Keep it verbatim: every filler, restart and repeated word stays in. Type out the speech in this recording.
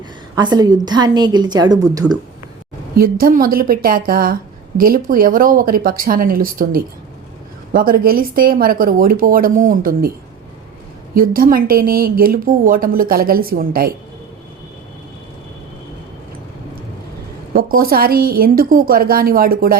అసలు యుద్ధాన్నే గెలిచాడు బుద్ధుడు. యుద్ధం మొదలుపెట్టాక గెలుపు ఎవరో ఒకరి పక్షాన నిలుస్తుంది. ఒకరు గెలిస్తే మరొకరు ఓడిపోవడమూ ఉంటుంది. యుద్ధం అంటేనే గెలుపు ఓటములు కలగలిసి ఉంటాయి. ఒక్కోసారి ఎందుకు కొరగాని వాడు కూడా.